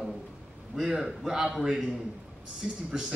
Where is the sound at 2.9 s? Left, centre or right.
Centre.